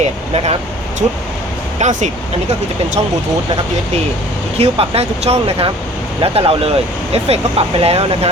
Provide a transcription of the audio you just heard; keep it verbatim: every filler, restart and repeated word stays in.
นะครับ ชุด เก้าสิบ อันนี้ก็คือจะเป็นช่องบลูทูธนะครับ USB EQ ปรับได้ทุกช่องนะครับ แล้วแต่เราเลยเอฟเฟกก็ปรับไปแล้วนะครับ